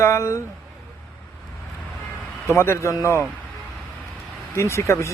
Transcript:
তোমাদের জন্য তিন শিক্ষা।